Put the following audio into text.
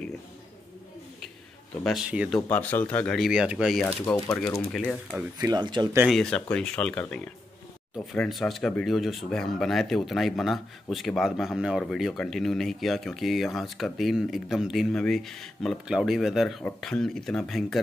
तो बस ये दो पार्सल था, घड़ी भी आ चुका है, ये आ चुका ऊपर के रूम के लिए। अभी फ़िलहाल चलते हैं, ये सबको इंस्टॉल कर देंगे। तो फ्रेंड्स आज का वीडियो जो सुबह हम बनाए थे उतना ही बना, उसके बाद में हमने और वीडियो कंटिन्यू नहीं किया क्योंकि आज का दिन एकदम दिन में भी मतलब क्लाउडी वेदर और ठंड इतना भयंकर।